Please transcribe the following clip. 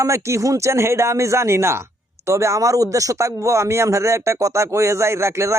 কি শুনছেন সেইটা আমি জানি না, তবে আমার উদ্দেশ্য থাকবো আমি আপনাদের একটা কথা কয়ে যাই, রাখলে।